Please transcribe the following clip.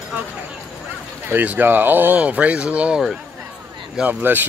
Okay. Praise God. Oh, praise the Lord. God bless you.